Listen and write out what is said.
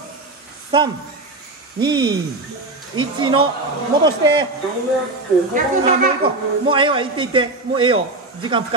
3、2、1の戻して。もう行こう。もうええわ、行って行って。もうええよ。時間使。